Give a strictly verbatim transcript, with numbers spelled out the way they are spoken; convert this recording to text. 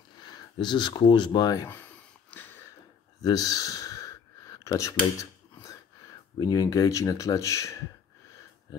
This is caused by this clutch plate. When you engage in a clutch,